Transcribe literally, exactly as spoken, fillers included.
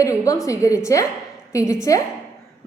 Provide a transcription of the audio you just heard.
രൂപം സ്വീകരിച്ച് തിരിച്ച്.